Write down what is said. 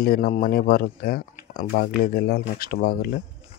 ಇಲ್ಲಿ ನಮ್ಮ ಮನೆ ಬರುತ್ತೆ, ಬಾಗಿಲಿದೆಲ್ಲ ನೆಕ್ಸ್ಟ್ ಬಾಗಿಲು.